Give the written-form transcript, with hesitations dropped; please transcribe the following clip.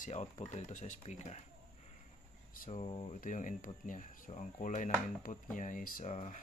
Output dito sa speaker. So ito yung input niya. So ang kulay ng input niya is